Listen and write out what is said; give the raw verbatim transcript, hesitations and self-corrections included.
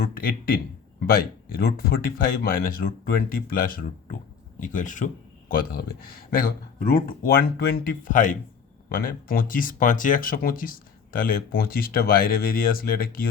Root eighteen by root forty five minus root twenty plus root two equals to কত হবে? দেখো, root one twenty five মানে পঁচিশ পাঁচে একশো পঁচিশ। তাহলে পঁচিশটা বাইরে বেরিয়ে আসলে এটা কী?